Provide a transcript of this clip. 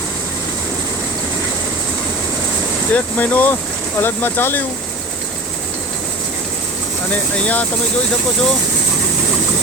એક મહિનો અડદમાં ચાલ્યું અને અહીંયા તમે જોઈ શકો છો.